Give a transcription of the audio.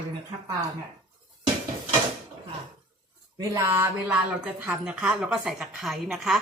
เลยนะคะปลาเนี่ย ค่ะ เวลาเราจะทำนะคะ เราก็ใส่ตะไคร้นะคะ